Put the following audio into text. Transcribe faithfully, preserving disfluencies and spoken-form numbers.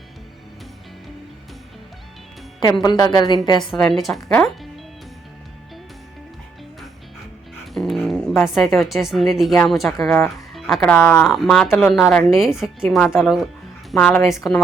Temple దగ్గర దింపేస్తుందండి చక్కగా. Bus అయితే వచ్చేసింది, దిగాము చక్కగా. అక్కడ మాతలు ఉన్నారండి, శక్తి మాతలు, మాల వేసుకున్న.